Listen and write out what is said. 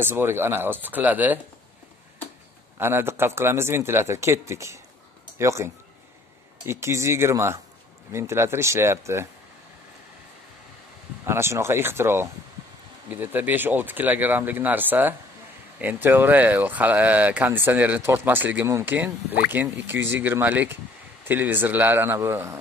Bor ekan, ana hozir tiqiladi. Ana diqqat qilamiz, ventilyator ketdik. Yoqing. 220 ventilyator ishlayapti. Ana shunaqa ixtiro. Где-то 5-6 kilogrammlik narsa. Endi to'g'ri, konditsionerni tortmasligi mumkin, lekin 220 lik televizorlar, ana bu.